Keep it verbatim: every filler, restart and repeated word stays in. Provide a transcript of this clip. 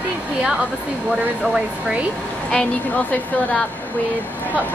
Here, obviously water is always free, and you can also fill it up with hot